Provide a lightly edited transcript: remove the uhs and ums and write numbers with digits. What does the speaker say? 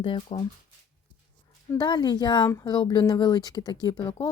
Деко. Далі я роблю невеличкі такі проколи.